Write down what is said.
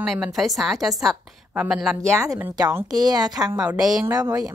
Này mình phải xả cho sạch và mình làm giá thì mình chọn cái khăn màu đen đó.